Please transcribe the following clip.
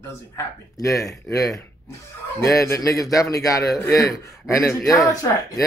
Doesn't happen. Yeah. Yeah, the niggas definitely gotta, yeah. And if, contract.